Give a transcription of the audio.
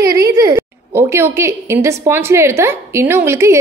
எரியுது. Okay okay, இந்த ஸ்பாஞ்சில் எடுத்தா இன்னும் உங்களுக்கு.